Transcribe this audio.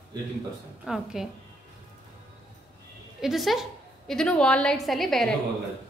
18%. Okay, ಇದು sir, ಇದನ್ನು wall ಲೈಟ್ಸಲ್ಲಿ ಬೇರೆ.